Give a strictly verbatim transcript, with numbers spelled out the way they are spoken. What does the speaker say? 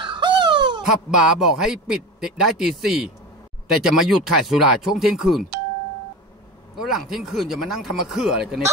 ผับบาร์บอกให้ปิดได้ตีสี่ แต่จะมาหยุดขายสุราช่วงเที่ยงคืน แล้วหลังเที่ยงคืนจะมานั่งทำมะเขืออะไรกันเนี่ย